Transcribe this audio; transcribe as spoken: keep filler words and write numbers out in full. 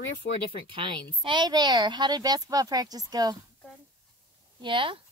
Three or four different kinds. Hey there, how did basketball practice go? Good. Yeah?